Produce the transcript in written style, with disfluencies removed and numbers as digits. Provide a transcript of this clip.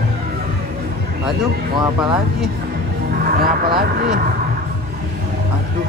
Aduh, mau apa lagi? Mau apa lagi? Aduh.